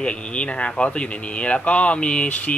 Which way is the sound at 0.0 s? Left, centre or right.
Left.